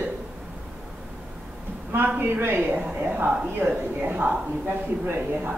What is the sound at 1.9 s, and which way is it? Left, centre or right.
A woman's voice, right.